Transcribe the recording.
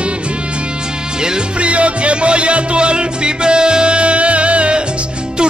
El frío quemó ya tu altivez. Tu